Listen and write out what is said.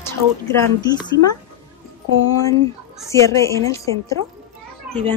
Tote grandísima con cierre en el centro. Y vean.